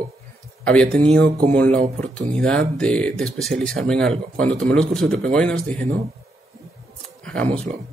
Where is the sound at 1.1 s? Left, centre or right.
Right.